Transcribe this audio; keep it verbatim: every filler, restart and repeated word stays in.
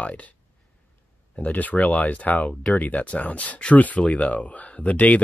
And I just realized how dirty that sounds. Truthfully though, the day